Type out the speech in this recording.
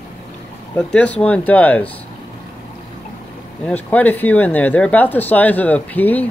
But this one does. And there's quite a few in there. They're about the size of a pea.